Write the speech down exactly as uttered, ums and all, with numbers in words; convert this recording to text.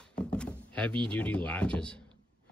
Heavy duty latches.